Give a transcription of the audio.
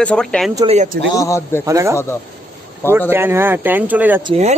সবার ট্যান চলে যাচ্ছে, দেখুন। হাত দেখ, সাদা। পুরো ট্যান, হ্যাঁ ট্যান চলে যাচ্ছে। হ্যাঁ।